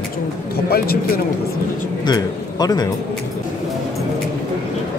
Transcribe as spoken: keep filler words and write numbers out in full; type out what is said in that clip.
좀 더 빨리 침투되는 걸 볼 수가 있죠. 네, 빠르네요.